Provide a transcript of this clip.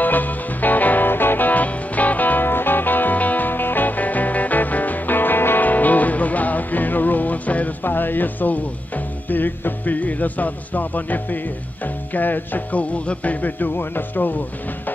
Rock and roll and satisfy your soul. Dig the beat, I start to stomp on your feet. Catch a cold, baby, doing a stroll.